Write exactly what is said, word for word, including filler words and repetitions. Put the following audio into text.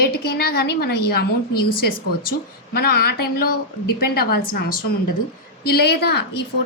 వేటికైనా కానీ మనం ఈ అమౌంట్ని యూస్ చేసుకోవచ్చు. మనం ఆ టైంలో డిపెండ్ అవ్వాల్సిన అవసరం ఉండదు. లేదా ఈ ఫోర్.